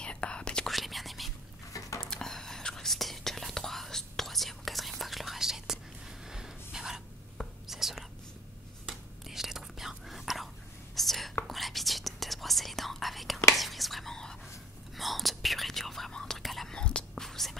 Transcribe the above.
Et bah, du coup, je l'ai bien aimé. Je crois que c'était déjà la troisième ou quatrième fois que je le rachète. Mais voilà, c'est ceux-là. Et je les trouve bien. Alors, ceux qui ont l'habitude de se brosser les dents avec un dentifrice vraiment menthe pure et dure, vraiment un truc à la menthe, vous aimerez.